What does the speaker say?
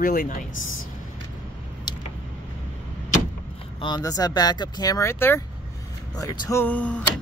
Really nice. Does have backup camera right there. All your tow.